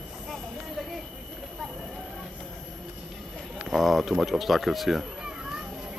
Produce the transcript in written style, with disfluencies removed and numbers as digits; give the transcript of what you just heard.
Ah, too much obstacles here.